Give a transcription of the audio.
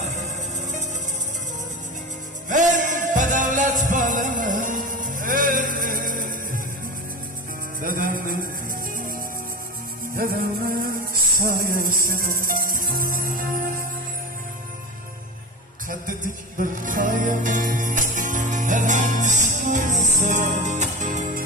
Men badavlat bolaman. Dadamning soyasida qaddi tik bir qoyaman. Dadam soyasida.